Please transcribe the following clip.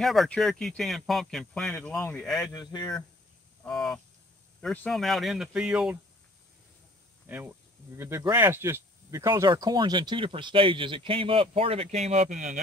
We have our Cherokee Tan pumpkin planted along the edges here. There's some out in the field, and the grass just, because our corn's in two different stages, it came up, part of it came up, and then the